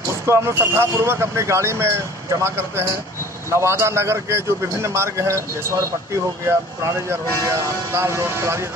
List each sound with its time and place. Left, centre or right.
0.3 s a man's voice: right